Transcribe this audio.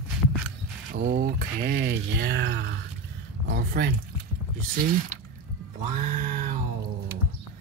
Okay, yeah. Our friend, you see? Wow.